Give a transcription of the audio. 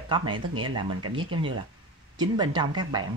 Cop này tức nghĩa là mình cảm giác giống như là chính bên trong các bạn.